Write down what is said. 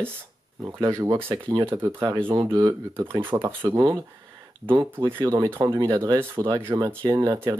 Donc là, je vois que ça clignote à peu près à raison de à peu près une fois par seconde. Donc pour écrire dans mes 32 000 adresses, il faudra que je maintienne l'interdiction.